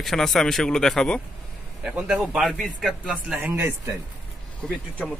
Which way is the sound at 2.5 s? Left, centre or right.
Centre.